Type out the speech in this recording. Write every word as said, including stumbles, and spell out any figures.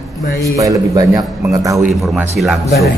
Baik. Supaya lebih banyak mengetahui informasi langsung. Baik.